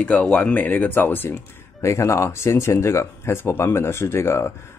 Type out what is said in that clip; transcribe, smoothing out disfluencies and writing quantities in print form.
一个完美的一个造型，可以看到啊，先前这个 Hasbro 版本呢是这个。